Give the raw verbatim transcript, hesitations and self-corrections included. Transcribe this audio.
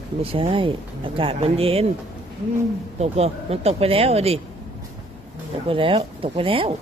ไม่ใช่ อากาศมันเย็น ตกเหรอมันตกไปแล้วอะดิ ตกไปแล้ว ตกไปแล้ว